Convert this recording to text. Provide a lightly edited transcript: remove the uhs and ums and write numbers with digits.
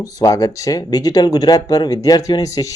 સ્વાગત છે. ડિજિટલ ગુજરાત પર વિદ્યાર્થીઓની શિષ્ય.